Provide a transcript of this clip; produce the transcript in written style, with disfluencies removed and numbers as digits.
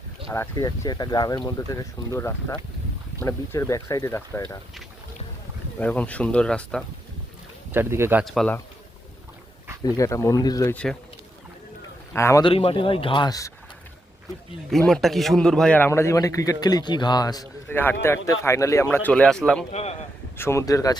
আর আজকে যাচ্ছি একটা গ্রামের মধ্যে থেকে সুন্দর রাস্তা, মানে বিচের ব্যাক সাইডের রাস্তা এটা। এরকম সুন্দর রাস্তা, চারিদিকে গাছপালা, এদিকে একটা মন্দির রয়েছে। আর আমাদের ওই মাঠে ভাই ঘাস, এই মাঠটা কি সুন্দর ভাই। আর আমরা যে মাঠে ক্রিকেট খেলি কি ঘাস। হাঁটতে হাঁটতে ফাইনালি আমরা চলে আসলাম সমুদ্রের কাছে।